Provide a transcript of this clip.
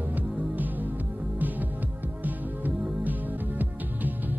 (no speech)